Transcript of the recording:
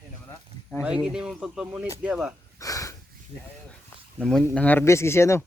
May gini mo pagpamunit diya ba? Nang harvest kasi ano.